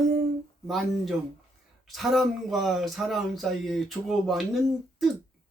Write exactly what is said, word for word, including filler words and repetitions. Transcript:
만정, 사람과 사람 사이에 주고받는 뜻.